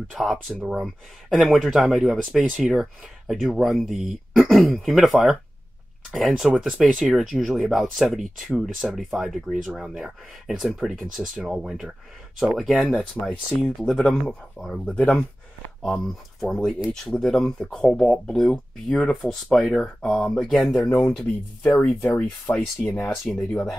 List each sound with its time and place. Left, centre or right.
0.2 s speech: centre
13.2 s speech: centre
15.0 s speech: left
16.3 s speech: centre
20.8 s speech: centre
21.7 s speech: left
23.3 s speech: centre